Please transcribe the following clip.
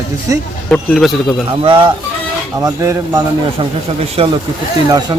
দিচ্ছি। ভোট নির্বাচিত করবেন। আমরা আমাদের মাননীয় সংসদ সদস্য লক্ষ্মীপুর 3 আসন।